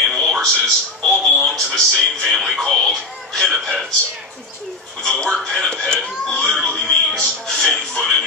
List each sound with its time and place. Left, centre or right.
0.1 s speech: centre
3.4 s a sound: centre
5.2 s speech: centre
6.6 s music: centre